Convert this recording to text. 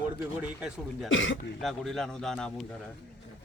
बिगोड हे काय सोडून द्या, लागवडीला अनुदान अमुक झालं.